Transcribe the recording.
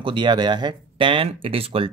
को दिया गया है tan it is equal.